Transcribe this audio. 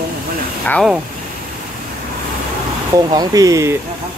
เอา โครงของพี่